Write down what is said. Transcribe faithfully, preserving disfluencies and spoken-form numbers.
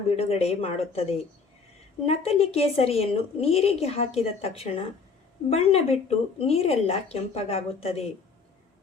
ಬಿಡುಗಡೆ ಮಾಡುತ್ತದೆ. ನಕಲಿ ಕೇಸರಿಯನ್ನು ನೀರಿಗೆ ಹಾಕಿದ ತಕ್ಷಣ ಬಣ್ಣ ಬಿಟ್ಟು ನೀರೆಲ್ಲ ಕೆಂಪಗಾಗುತ್ತದೆ.